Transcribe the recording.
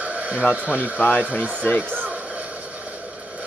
About 25, 26.